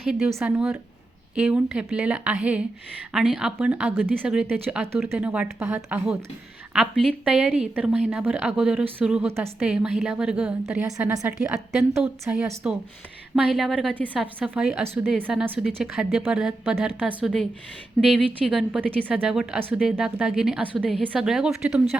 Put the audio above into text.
काही दिवसांवर येऊन ठेपलेला आहे आणि आपण अगदी सगळे त्याची आतुरतेनं वाट पाहत आहोत. आपली तयारी तर महिनाभर अगोदरच सुरू होत असते. महिला वर्ग तर ह्या सणासाठी अत्यंत उत्साही असतो. महिला वर्गाची साफसफाई असू दे, सणासुदीचे खाद्यपदार्थ असू दे, देवीची गणपतीची सजावट असू दे, दागदागिने असू दे, हे सगळ्या गोष्टी तुमच्या.